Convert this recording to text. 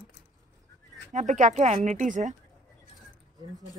यहाँ पे क्या क्या एमिनिटीज़ है?